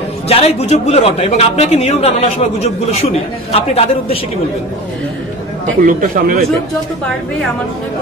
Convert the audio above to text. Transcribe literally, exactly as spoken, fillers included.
যারা এই গুজবগুলো রটায় এবং আপনাকে নিয়েও আমরা নানা সময় গুজবগুলো শুনি, আপনি তাদের উদ্দেশ্যে কি বলবেন? লোকটা সামনে গুজব যত বাড়বে আমার মনে হয়।